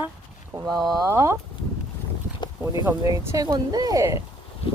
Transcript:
고마워. 우리 검정이 최고인데.